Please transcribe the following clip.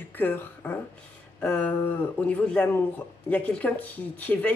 Du cœur, hein, au niveau de l'amour. Il y a quelqu'un qui éveille.